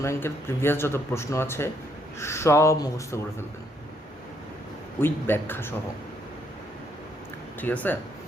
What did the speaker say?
ব্যাংকের প্রিভিয়াস যত প্রশ্ন আছে সব মুখস্থ করে ফেলবেন উইথ ব্যাখ্যা সহ, ঠিক আছে?